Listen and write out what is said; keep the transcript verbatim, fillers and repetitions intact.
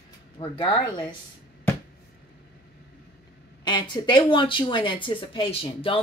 Regardless, and to, they want you in anticipation. Don't